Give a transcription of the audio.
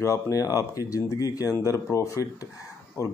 जो आपने आपकी ज़िंदगी के अंदर प्रॉफिट और।